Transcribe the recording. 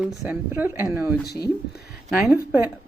Emperor energy, Nine of